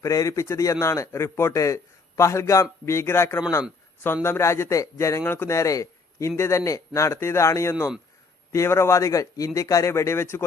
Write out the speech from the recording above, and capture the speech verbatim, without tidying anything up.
പ്രേരിപ്പിച്ചത് എന്നാണ് റിപ്പോർട്ട്. പഹൽഗാം ഭീകരാക്രമണം സ്വന്തം രാജ്യത്തെ ജനങ്ങൾക്കു നേരെ ഇന്ത്യ തന്നെ നടത്തിയതാണ് എന്നും തീവ്രവാദികൾ ഇന്ത്യക്കാരെ വെടിവെച്ച്.